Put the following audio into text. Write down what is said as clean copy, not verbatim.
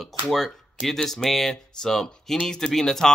Court. Give this man some. He needs to be in the top.